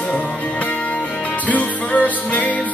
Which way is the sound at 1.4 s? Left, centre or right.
Left.